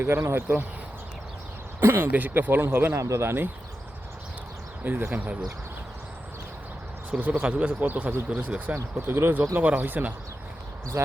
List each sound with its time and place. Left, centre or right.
0.0 s speech: right
2.0 s speech: right
3.0 s speech: right
3.2 s speech: right
4.8 s speech: right
7.1 s speech: right
8.7 s speech: right
10.9 s speech: right